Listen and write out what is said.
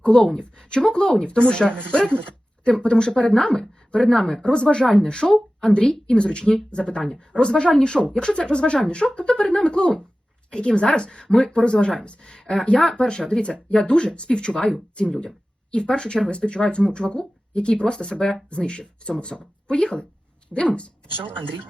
Клоунів. Чому клоунів? Тому що перед нами розважальне шоу "Андрій і незручні запитання". Розважальні шоу. Якщо це розважальне шоу, то перед нами клоун, яким зараз ми порозважаємось. Я перше, дивіться, я дуже співчуваю цим людям. І в першу чергу я співчуваю цьому чуваку, який просто себе знищив в цьому всьому. Поїхали, дивимось. Шоу Андрій.